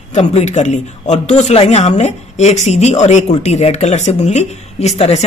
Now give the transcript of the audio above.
Complete कर ली और दो सिलाइयां हमने एक सीधी और एक उल्टी रेड कलर से बुन ली। इस तरह से।